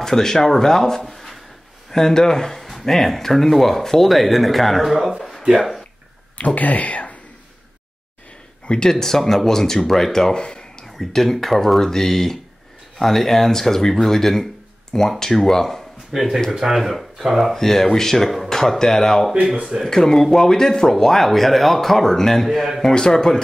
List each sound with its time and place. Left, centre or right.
0.0 s speech: centre
1.9 s speech: centre
5.4 s speech: right
6.3 s speech: left
8.6 s speech: left
8.9 s speech: centre
10.3 s a sound: left
10.9 s speech: centre
16.1 s speech: centre
17.6 s speech: centre
21.3 s speech: centre
22.9 s speech: left